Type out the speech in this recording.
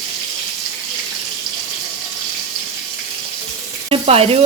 Paruva.